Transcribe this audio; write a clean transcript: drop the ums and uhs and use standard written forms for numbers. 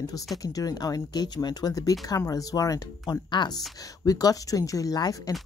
Was taken during our engagement when the big cameras weren't on us. We got to enjoy life and